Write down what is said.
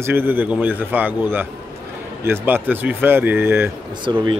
Si vedete come gli si fa la coda, gli sbatte sui ferri e si rovina.